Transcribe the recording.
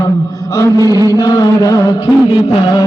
আমি না রাখিনি।